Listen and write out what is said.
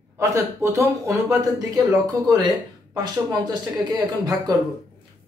অর্থাৎ প্রথম অনুপাতের দিকে লক্ষ্য করে 550 টাকাকে এখন ভাগ করব।